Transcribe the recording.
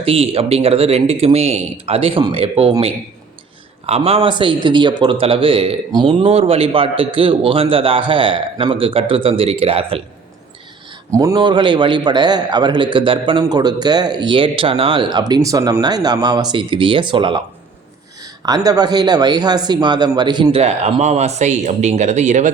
அப்படிங்கிறது ரெண்டுக்குமே அதிகம் எப்போவுமே. அமாவாசை திதியை பொறுத்தளவு முன்னோர் வழிபாட்டுக்கு உகந்ததாக நமக்கு கற்றுத்தந்திருக்கிறார்கள். முன்னோர்களை வழிபட அவர்களுக்கு தர்ப்பணம் கொடுக்க ஏற்ற நாள் அப்படின்னு சொன்னோம்னா இந்த அமாவாசை திதியை சொல்லலாம். அந்த வகையில் வைகாசி மாதம் வருகின்ற அமாவாசை அப்படிங்கிறது.